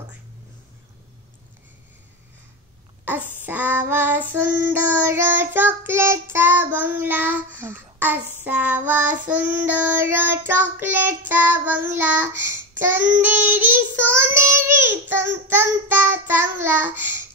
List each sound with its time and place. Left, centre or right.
3.2 s child singing: right
3.4 s child singing: centre